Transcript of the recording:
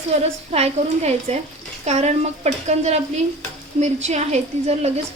वरच फ्राय करून घ्यायचं आहे, कारण मग पटकन जर आपली मिरची आहे ती जर लगेच.